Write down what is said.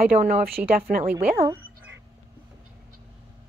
I don't know if she definitely will.